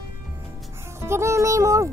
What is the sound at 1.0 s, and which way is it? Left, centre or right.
Speech, right.